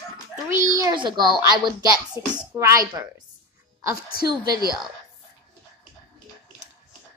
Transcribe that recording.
3 years ago I would get subscribers of 2 videos.